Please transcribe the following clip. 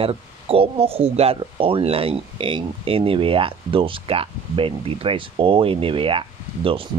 Cómo jugar online en NBA 2K23 o NBA.